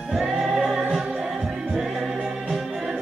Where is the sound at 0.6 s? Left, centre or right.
Centre.